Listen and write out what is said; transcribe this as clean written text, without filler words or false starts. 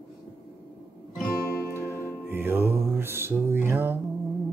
You're so young.